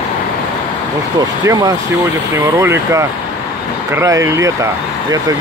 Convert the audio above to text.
Ну что ж, тема сегодняшнего ролика — край лета. Это